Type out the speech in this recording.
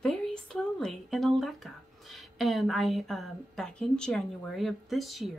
Very slowly in Alecca. And I, back in January of this year,